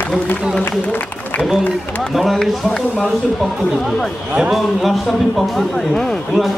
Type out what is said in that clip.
গর্বিত ছিল এবং নড়াইলের সকল মানুষের পক্ষ থেকে এবং মাশরাফির পক্ষ থেকে ওনাকে।